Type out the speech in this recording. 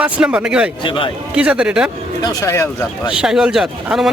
5 number নাকি ভাই? জি ভাই। কি জাতের এটা? এটাও শাহিওয়াল জাত ভাই। শাহিওয়াল জাত। আনুমানিক।